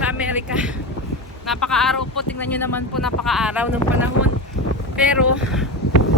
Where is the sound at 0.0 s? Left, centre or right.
Centre.